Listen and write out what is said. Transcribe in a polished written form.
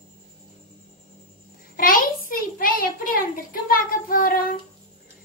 Rice இப்ப எப்படி வந்திருக்கு பார்க்க போறோம்.